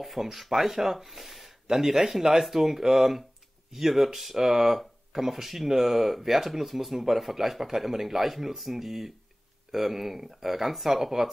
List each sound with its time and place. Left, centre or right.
0.0 s speech: centre